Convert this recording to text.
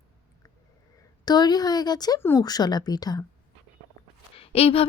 তৈরি হয়ে গেছে মুগশলা পিঠা। এইভাবে।